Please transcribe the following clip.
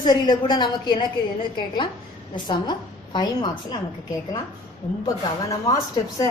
சரியில கூட நமக்கு எனக்கு என்ன கேட்கலாம், இந்த சம்ம 5 மார்க்ஸில் நமக்கு கேட்கலாம். ரொம்ப கவனமாக ஸ்டெப்ஸை.